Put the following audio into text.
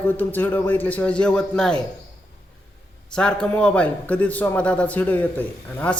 तुमचं व्हिडिओ बघितल्याशिवाय जेवत नाही. सारखं मोबाईल, कधीच सोमादादाच व्हिडिओ येतोय आणि.